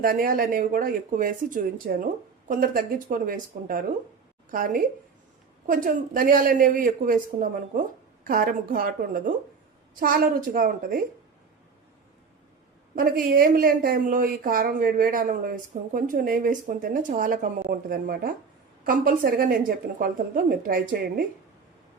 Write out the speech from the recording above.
ధనియాలు అనేవి కూడా ఎక్కువ వేసి చూపించాను. కొందరు తగ్గించుకొని వేసుకుంటారు, కానీ కొంచెం ధనియాలు అనేవి ఎక్కువ వేసుకున్నాం అనుకో కారం ఘాటు ఉండదు, చాలా రుచిగా ఉంటుంది. మనకి ఏమి లేని టైంలో ఈ కారం వేడి వేడి అన్నంలో వేసుకొని కొంచెం నెయ్యి వేసుకొని తిన్నా చాలా కమ్మగా ఉంటుంది అనమాట. కంపల్సరిగా నేను చెప్పిన కొలతలతో మీరు ట్రై చేయండి.